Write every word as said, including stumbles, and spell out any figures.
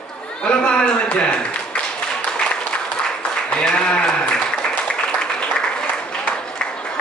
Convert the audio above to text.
Palakpakan naman dyan. Ayan.